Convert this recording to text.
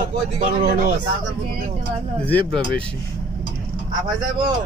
Zebra বেশি। আভাই যাইবো।